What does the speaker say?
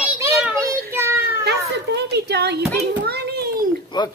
Baby doll. That's the baby doll you've been wanting. Look.